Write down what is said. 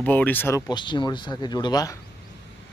ପୂର୍ବ ଓଡ଼ିଶାରୁ ପଶ୍ଚିମ ଓଡ଼ିଶାକେ ଯୋଡ଼ବା।